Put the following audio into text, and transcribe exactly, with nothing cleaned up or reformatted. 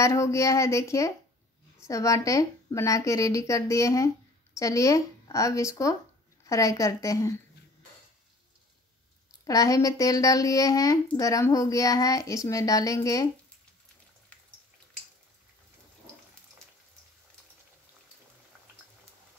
तैयार हो गया है। देखिए सब आटे बना के रेडी कर दिए हैं। चलिए अब इसको फ्राई करते हैं। कढ़ाई में तेल डाल लिए हैं, गरम हो गया है। इसमें डालेंगे।